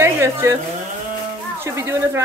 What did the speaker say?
Dangerous, Jeff. Should be doing this.